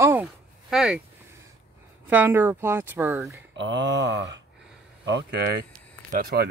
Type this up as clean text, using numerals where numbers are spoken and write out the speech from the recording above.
Oh, hey. Founder of Plattsburg. Ah, okay. That's why.